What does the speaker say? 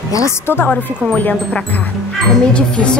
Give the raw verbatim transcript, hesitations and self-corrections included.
Elas toda hora ficam olhando pra cá. É meio difícil.